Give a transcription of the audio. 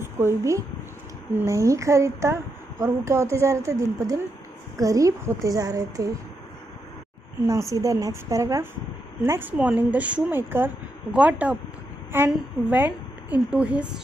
कोई भी नहीं खरीदता और वो क्या होते जा रहे थे, दिन पर दिन गरीब होते जा रहे थे। Now see the next paragraph. Next morning the shoemaker got up and went into his